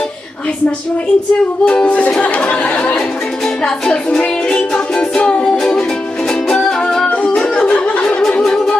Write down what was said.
I smashed right into a wall. That's 'cause I'm really fucking small. Whoa.